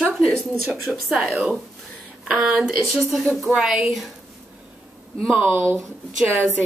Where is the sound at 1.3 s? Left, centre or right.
Centre.